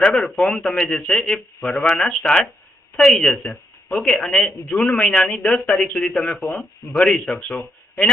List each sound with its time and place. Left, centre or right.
0.0 s a man's voice: centre
6.9 s a man's voice: centre